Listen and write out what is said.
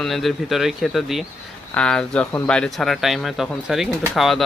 এদের ভিতরেই খেতে দিই, আর যখন বাইরে ছাড়া টাইম হয় তখন ছাড়ি, কিন্তু খাওয়া দাওয়া।